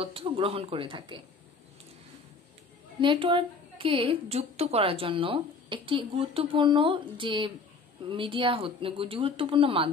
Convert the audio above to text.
তথ্য গ্রহণ করে থাকে। নেটওয়ার্ককে যুক্ত করার জন্য একটি গুরুত্বপূর্ণ যে মিডিয়া, গুরুত্বপূর্ণ মাধ্যম।